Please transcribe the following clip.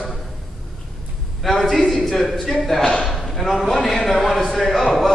Now it's easy to skip that, and on one hand I want to say, oh, well,